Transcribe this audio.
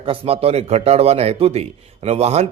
અકસ્માતોને ઘટાડવાના હેતુથી અને વાહન.